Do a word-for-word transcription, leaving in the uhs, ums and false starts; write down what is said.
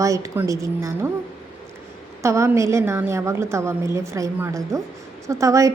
ಇಟ್ಕೊಂಡಿದ್ದೀನಿ ನಾನು. ತವಾ ಮೇಲೆ, ನಾನು ಯಾವಾಗಲೂ ತವಾ ಮೇಲೆ ಫ್ರೈ ಮಾಡೋದು. ಸೊ ತವಾ.